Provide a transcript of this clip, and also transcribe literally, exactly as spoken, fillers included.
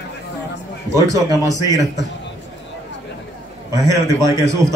Mutta yksi ongelma on siinä, että on helvetin vaikea suhtautua.